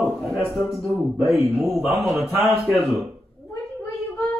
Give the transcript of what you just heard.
I got stuff to do. Babe, move. I'm on a time schedule. Where you going?